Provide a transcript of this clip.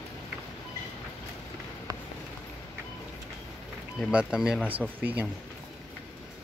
Ahí va también la Sofía.